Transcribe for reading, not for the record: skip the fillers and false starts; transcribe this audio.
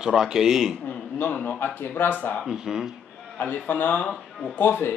Sɔrɔ a kɛ ye. Non, non, non, a kɛ bara sa. Ale fana o kɔfɛ.